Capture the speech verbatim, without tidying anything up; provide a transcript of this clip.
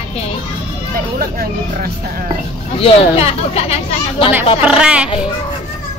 Oke. Nek ngulek nganggo perasaan. Iya. Enggak, enggak ngasah nganggo Nek pereh.